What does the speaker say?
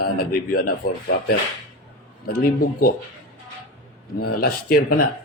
Nag-review na for proper. Naglibog ko. Nga last year pa na.